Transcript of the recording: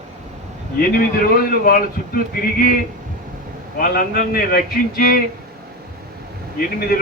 8 రోజులు వాళ్ళ చుట్టూ తిరిగి వాళ్ళందరినీ రక్షించి 8.